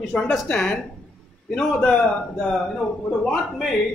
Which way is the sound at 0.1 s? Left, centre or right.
Centre.